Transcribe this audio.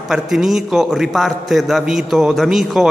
Partinico riparte da Vito D'Amico.